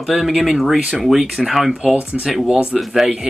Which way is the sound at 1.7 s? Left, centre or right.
Right.